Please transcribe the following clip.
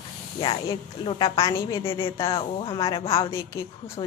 या एक लोटा पानी भी दे देता, वो हमारा भाव देख के खुश हो।